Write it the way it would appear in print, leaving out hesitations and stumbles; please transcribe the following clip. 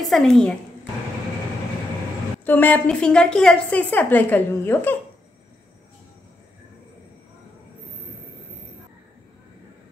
ऐसा नहीं है। तो मैं अपनी फिंगर की हेल्प से इसे अप्लाई कर लूँगी। ओके।